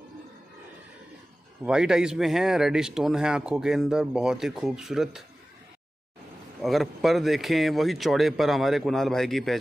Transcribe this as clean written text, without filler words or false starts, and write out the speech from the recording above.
White eyes में है, reddish tone है आंखों के अंदर, बहुत ही खूबसूरत। अगर पर देखें वही चौड़े पर हमारे कुणाल भाई की पहचान।